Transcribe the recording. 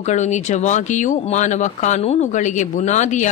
ಅವುಗಳು ನಿಜವಾಗಿಯೂ ಮಾನವ ಕಾನೂನುಗಳಿಗೆ ಬುನಾದಿಯ.